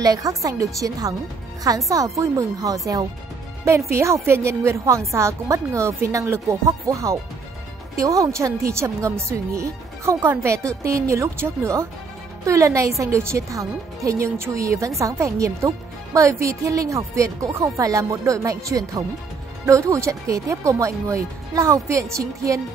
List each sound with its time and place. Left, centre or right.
0.3 s a woman's voice: right
3.6 s a woman's voice: right
11.6 s speech: right
12.4 s a woman's voice: right